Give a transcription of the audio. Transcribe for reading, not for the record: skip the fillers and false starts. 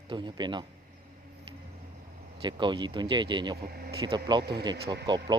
Tug nyob pem no. Ces 18 tus ncej ces nyuam qhuav khi tau plaub tug ces tshuav 14.